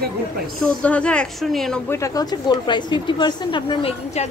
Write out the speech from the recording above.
14,199 টাকা হচ্ছে gold price. 50% আপনার মেকিং চার্জ।